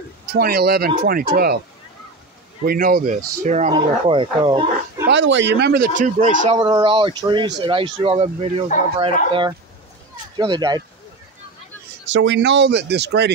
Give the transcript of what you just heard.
2011, 2012. We know this here on the Wakoya Cove. By the way, you remember the two great Salvador olive trees that I used to do all them videos of right up there? You know they died. So we know that this great